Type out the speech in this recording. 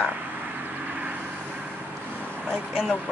Like in the